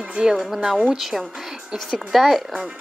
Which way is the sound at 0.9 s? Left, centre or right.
Centre.